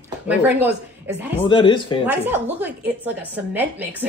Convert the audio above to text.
My friend goes, is that a Oh, that is fancy. Why does that look like it's like a cement mixer?